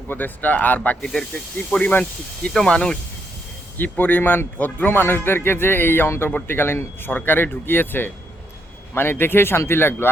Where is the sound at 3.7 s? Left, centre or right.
Left.